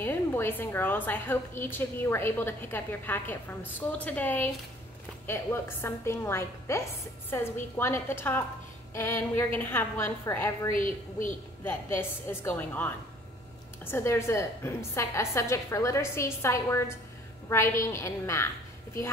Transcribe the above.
Boys and girls. I hope each of you were able to pick up your packet from school today. It looks something like this. It says week 1 at the top, and we are going to have one for every week that this is going on. So there's a subject for literacy, sight words, writing, and math. If you